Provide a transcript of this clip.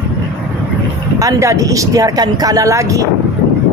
Anda diisytiharkan kalah lagi.